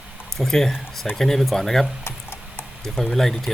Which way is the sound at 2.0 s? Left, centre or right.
Left.